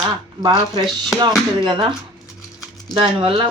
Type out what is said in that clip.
బాగా ఫ్రెష్గా ఉంటుంది కదా, దానివల్ల.